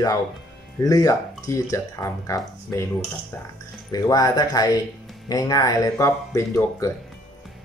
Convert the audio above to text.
เราเลือกที่จะทำครับเมนูต่างๆ หรือว่าถ้าใครง่ายๆเลยก็เป็นโยเกิร์ต